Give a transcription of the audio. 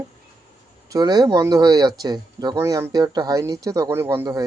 চলে বন্ধ হয়ে যাচ্ছে। যখনই অ্যাম্পিয়ারটা হাই নিচ্ছে তখনই বন্ধ হয়ে।